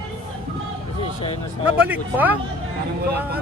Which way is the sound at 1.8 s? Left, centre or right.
Centre.